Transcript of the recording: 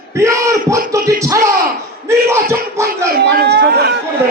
Peer পদ্ধতি ছাড়া নির্বাচন বাংলার মানুষ গ্রহণ করবে।